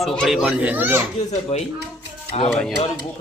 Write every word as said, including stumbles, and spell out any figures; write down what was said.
સુખડી પણ છે જો. ભાઈ. જો અહીંયા. ભૂખ.